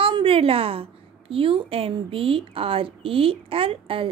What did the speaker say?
Umbrella. UMBRELLA.